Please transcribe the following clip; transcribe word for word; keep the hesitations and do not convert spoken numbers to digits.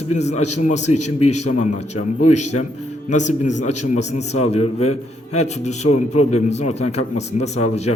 Nasibinizin açılması için bir işlem anlatacağım. Bu işlem nasibinizin açılmasını sağlıyor ve her türlü sorun probleminizin ortadan kalkmasını da sağlayacak.